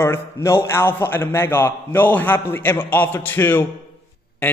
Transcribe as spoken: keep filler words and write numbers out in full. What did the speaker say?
Earth, no Alpha and Omega, no Happily Ever After two.